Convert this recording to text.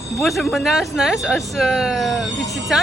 Боже, в мене аж, знаєш, аж відчуття.